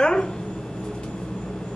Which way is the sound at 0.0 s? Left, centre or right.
Centre.